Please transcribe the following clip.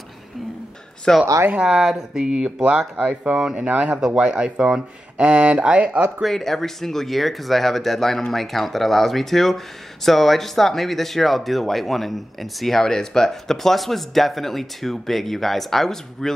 Yeah. So I had the black iPhone and now I have the white iPhone, and I upgrade every single year because I have a deadline on my account that allows me to. So I just thought maybe this year I'll do the white one and see how it is. But the Plus was definitely too big, you guys. I was really